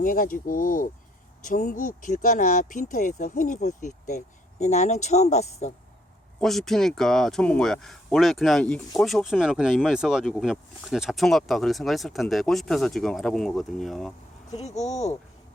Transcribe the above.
해가지고 전국 길가나 빈터에서 흔히 볼 수 있대. 근데 나는 처음 봤어. 꽃이 피니까 처음 본 거야. 원래 그냥 이 꽃이 없으면 그냥 잎만 있어가지고 그냥 잡초인갑다 그렇게 생각했을 텐데 꽃이 펴서 지금 알아본 거거든요. 그리고.